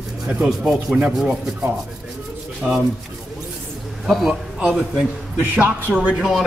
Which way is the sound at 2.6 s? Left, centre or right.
Centre.